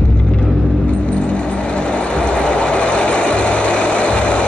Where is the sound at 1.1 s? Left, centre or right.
Left.